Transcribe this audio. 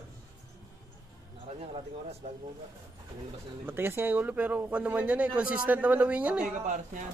Nakaraan niya, kalating oras bago bumaba. Pinalabas na Matigas nga yung ulo pero kung naman yan eh, consistent naman uwi niyan eh. Kapares niya.